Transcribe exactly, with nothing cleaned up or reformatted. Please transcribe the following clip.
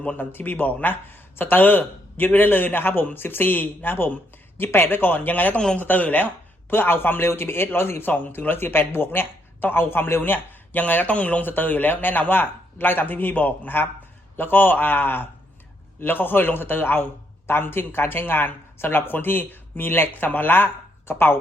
มนตามที่พี่บอกนะ สเตอร์ยึดไว้ได้เลยนะครับผม สิบสี่ นะครับผม ยี่สิบแปด ไว้ก่อน ยังไงก็ต้องลงสเตอร์อยู่แล้ว เพื่อเอาความเร็ว จี พี เอส หนึ่งร้อยสี่สิบสอง ถึง หนึ่งร้อยสี่สิบแปด บวกเนี่ย ต้องเอาความเร็วเนี่ย ยังไงก็ต้องลงสเตอร์อยู่แล้ว แนะนำว่าไล่ตามที่พี่บอกนะครับ แล้วก็อ่า แล้วก็ค่อยลงสเตอร์เอาตามที่การใช้งานสำหรับคนที่มี rack สัมภาระกระเป๋า